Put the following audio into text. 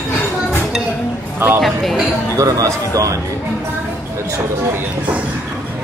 The cafe. You got a nice new guy on you. Let's show the audience.